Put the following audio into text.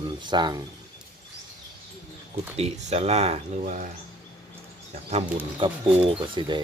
สร้างกุฏิศาลา หรือว่าอยากทำบุญกับปู่ก็สิได้